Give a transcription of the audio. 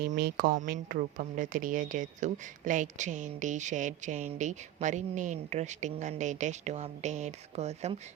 మీ comment రూపంలో తెలియజేస్తూ like చేయండి, షేర్ చేయండి. మరిన్ని interesting and latest updates కోసం.